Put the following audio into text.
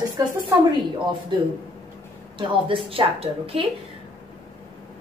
Discuss the summary of this chapter, okay?